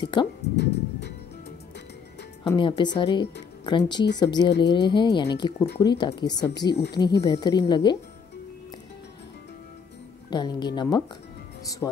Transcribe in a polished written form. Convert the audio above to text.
हम यहाँ पे सारे क्रंची सब्जियाँ ले रहे हैं, यानी कि कुरकुरी, ताकि सब्ज़ी उतनी ही बेहतरीन लगे। डालेंगे नमक स्वाद।